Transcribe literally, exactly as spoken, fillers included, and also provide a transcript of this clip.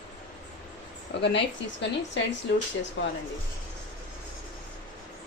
ఒక నైఫ్ తీసుకొని sides loose చేసుకోవాలండి.